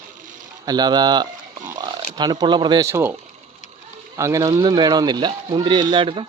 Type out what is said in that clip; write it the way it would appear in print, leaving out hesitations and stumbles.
അല്ലാതെ തണുപ്പുള്ള പ്രദേശമോ അങ്ങനെ ഒന്നും വേണമെന്നില്ല. മുന്തിരി എല്ലായിടത്തും.